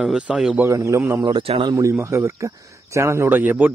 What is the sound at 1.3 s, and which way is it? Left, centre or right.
Speech, right.